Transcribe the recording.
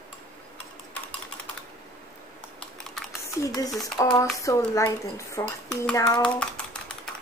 See, this is all so light and frothy now.